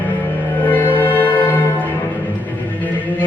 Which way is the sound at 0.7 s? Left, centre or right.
Left.